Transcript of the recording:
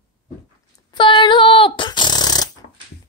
Fire in the hole!